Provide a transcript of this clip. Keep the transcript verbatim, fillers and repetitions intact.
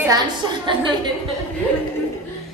Sunshine.